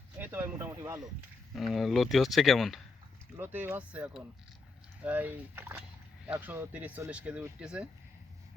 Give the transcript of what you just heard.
এই তো ভাই মোটামুটি ভালো। লতি হচ্ছে কেমন? লতি হচ্ছে এখন এই 130-40 কেজি উঠতেছে।